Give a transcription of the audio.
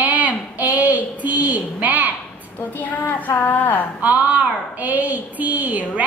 M A T mat. ตัวที่ 5 ค่ะ R A T.